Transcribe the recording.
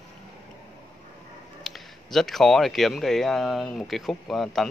Rất khó để kiếm một cái khúc tán.